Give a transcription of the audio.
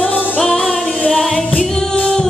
Nobody like you.